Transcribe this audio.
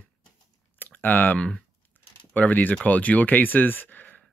Whatever these are called, jewel cases.